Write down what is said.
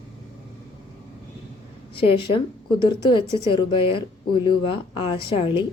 ശേഷം കുതിർത്ത് വെച്ച ചെറുപയർ, ഉലുവ, ആശാളി